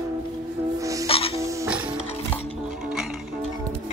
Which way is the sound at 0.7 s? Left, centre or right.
Centre.